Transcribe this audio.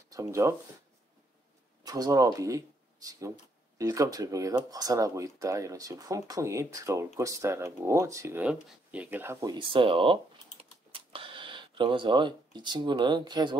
점점 조선업이 지금 일감절벽에서 벗어나고 있다. 이런 식으로 훈풍이 들어올 것이다 라고 지금 얘기를 하고 있어요. 그러면서 이 친구는 계속